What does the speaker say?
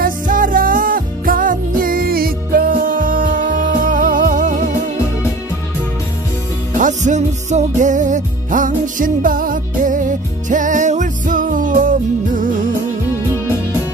살아갑니까? 가슴 속에 당신밖에 채울 수 없는.